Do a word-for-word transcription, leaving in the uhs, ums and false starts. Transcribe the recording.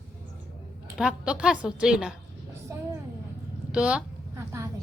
ભાગ તો ખાસો ચીના તો. આ ભાગ.